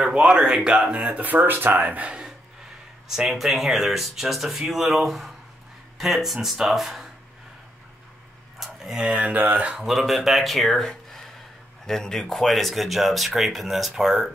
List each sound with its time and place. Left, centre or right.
0.0 s speech: centre
3.1 s speech: centre
8.5 s speech: centre
9.2 s speech: right
9.8 s speech: centre